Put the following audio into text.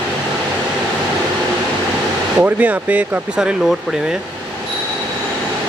और भी यहाँ पे काफ़ी सारे लोट पड़े हुए हैं।